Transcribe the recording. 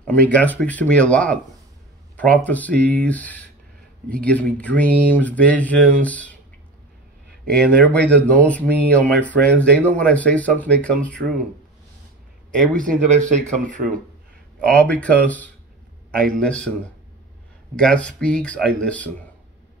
I mean, God speaks to me a lot. Prophecies, He gives me dreams, visions. And everybody that knows me, all my friends, they know when I say something, it comes true. Everything that I say comes true. All because I listen. God speaks, I listen.